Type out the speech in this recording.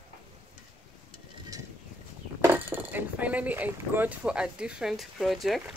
And finally, I got for a different project.